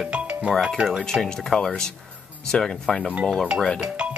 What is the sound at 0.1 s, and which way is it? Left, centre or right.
Music, right.